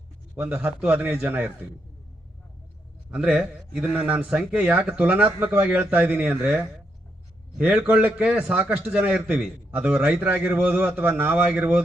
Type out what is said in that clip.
ಒಂದು 10-15 ಜನ ಇರ್ತೀವಿ. ಅಂದ್ರೆ ಇದನ್ನ ನಾನು ಸಂಖ್ಯೆ ಯಾಕೆ ತುಲನಾತ್ಮಕವಾಗಿ ಹೇಳ್ತಾ ಇದ್ದೀನಿ ಅಂದ್ರೆ, ಹೇಳ್ಕೊಳ್ಳಿಕ್ಕೆ ಸಾಕಷ್ಟು ಜನ ಇರ್ತೀವಿ. ಅದು ರೈತರಾಗಿರ್ಬೋದು ಅಥವಾ ನಾವಾಗಿರ್ಬೋದು.